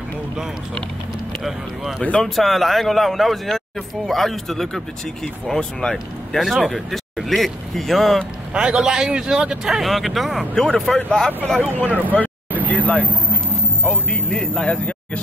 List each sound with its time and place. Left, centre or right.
2.2 s speech: centre
6.4 s speech: centre
8.5 s speech: centre
10.5 s speech: centre
12.1 s vehicle: left
14.1 s speech: centre